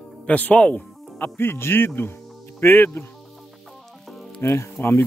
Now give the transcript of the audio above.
Pessoal, a pedido de Pedro, né, um amigo.